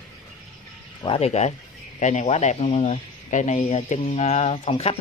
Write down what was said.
Quá tuyệt vời. Cây này quá đẹp luôn mọi người. Cây này chân phòng khách.